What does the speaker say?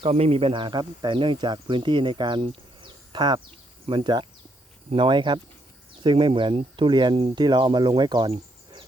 ก็ไม่มีปัญหาครับ แต่เนื่องจากพื้นที่ในการ ทาบมันจะ น้อยครับ ซึ่งไม่เหมือนทุเรียนที่เราเอามาลงไว้ก่อน